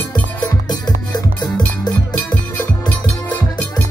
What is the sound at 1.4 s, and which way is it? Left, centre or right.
Music, left.